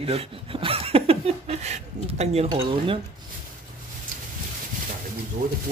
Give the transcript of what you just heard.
Được. Thanh niên hổ lốn nhá. Cả cái bùn rối.